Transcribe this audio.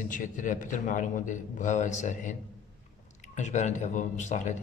Çêtir e pitir me'lûmat bo hewe li ser hên. Ji ber hindê ev mustahlê